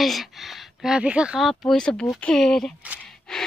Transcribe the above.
Grabe ka kapoy sa bukid.